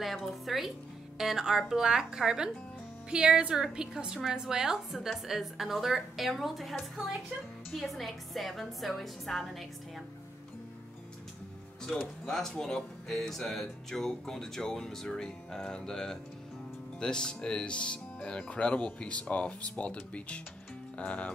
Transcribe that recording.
Level 3 in our black carbon. Pierre is a repeat customer as well, so this is another emerald to his collection. He is an X7, so he's just adding an X10. So last one up is Joe, going to Joe in Missouri, and this is an incredible piece of spalted beech.